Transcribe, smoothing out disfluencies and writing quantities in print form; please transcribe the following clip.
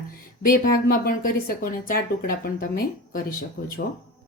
બે ભાગમાં પણ કરી શકો અને ચાર ટુકડા પણ તમે કરી શકો છો.